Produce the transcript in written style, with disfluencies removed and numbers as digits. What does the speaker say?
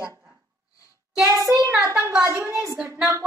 था। कैसे इन आतंकवादियों ने इस घटना को